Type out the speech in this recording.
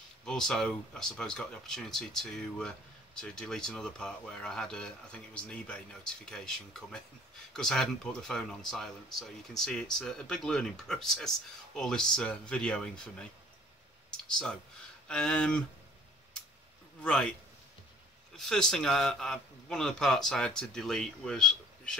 I've also, I suppose, got the opportunity to delete another part where I had I think it was an eBay notification come in because I hadn't put the phone on silent. So you can see it's a big learning process, all this videoing for me. So, right, first thing one of the parts I had to delete was